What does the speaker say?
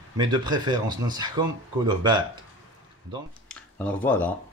Mais de préférence ننصحكم كلوه بارد. Donc alors voilà.